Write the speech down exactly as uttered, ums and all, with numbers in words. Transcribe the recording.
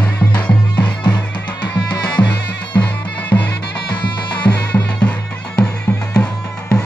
(no speech)